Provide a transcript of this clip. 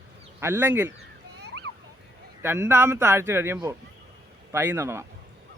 അല്ലെങ്കിൽ രണ്ടാമത്തെ ആഴ്ച കഴിയുമ്പോൾ തൈ നടണം.